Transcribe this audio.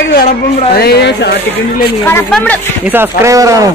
നീ സബ്സ്ക്രൈബർ ആണോ?